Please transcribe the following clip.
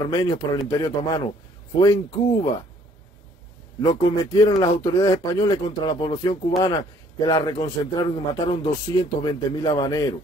Armenios por el Imperio Otomano. Fue en Cuba. Lo cometieron las autoridades españolas contra la población cubana, que la reconcentraron y mataron 220.000 habaneros.